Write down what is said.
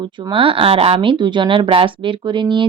পুচুমা আর আমি দুজনের ব্রাশ বের করে নিয়ে।